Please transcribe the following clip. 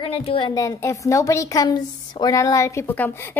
We're gonna do it, and then if nobody comes or not a lot of people come, then